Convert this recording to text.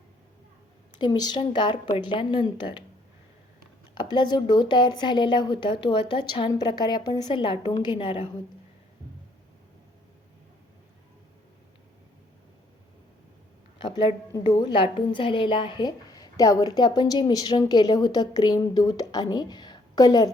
ते मिश्रण गार पडल्यानंतर आपला जो डो तयार झालेला होता तो आता छान प्रकारे आपण असं लाटून घेणार आहोत. आपला डो लाटून झालेला आहे. त्यावरती आपण जे मिश्रण केलं होतं क्रीम, दूध आणि कलर.